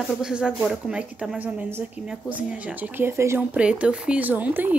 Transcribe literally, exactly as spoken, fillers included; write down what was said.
Pra vocês agora como é que tá mais ou menos aqui minha cozinha já. Aqui é feijão preto, eu fiz ontem.